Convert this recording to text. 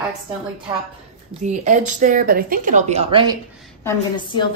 Accidentally tap the edge there, but I think it'll be all right. I'm gonna seal.